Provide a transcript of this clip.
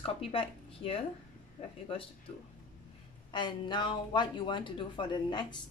Copy back here, ref equals to 2. And now what you want to do for the next